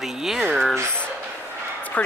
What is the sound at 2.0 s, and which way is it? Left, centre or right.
Speech, left.